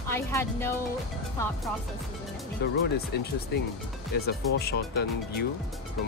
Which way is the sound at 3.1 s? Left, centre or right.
Left.